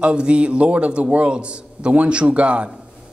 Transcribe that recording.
Of the Lord of the worlds, the one true God.